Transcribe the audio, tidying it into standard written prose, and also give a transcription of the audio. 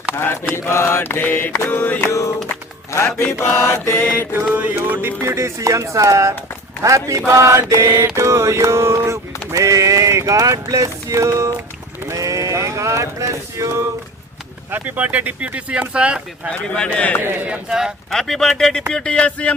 Happy birthday to you. Happy birthday to you, Deputy CM sir. Happy birthday to you. May God bless you. May God bless you. Happy birthday, Deputy CM sir. Happy birthday. Happy birthday, Deputy CM.